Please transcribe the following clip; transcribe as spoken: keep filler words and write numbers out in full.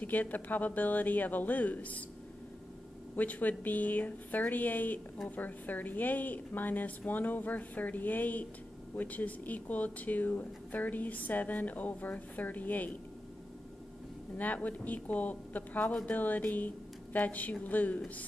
To get the probability of a lose, which would be thirty-eight over thirty-eight minus one over thirty-eight, which is equal to thirty-seven over thirty-eight. And that would equal the probability that you lose.